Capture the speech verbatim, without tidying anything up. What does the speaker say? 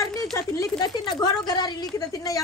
छथिन, लिख देथिन ना, घरो घरारी लिख देथिन। नहीं।